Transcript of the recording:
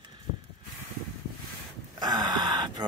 Ah,